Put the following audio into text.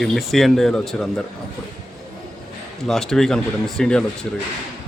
Miss ఇండియాలో వచ్చారు అందరు అప్పుడు, లాస్ట్ వీక్ అనుకుంటా మిస్ ఇండియాలో వచ్చారు.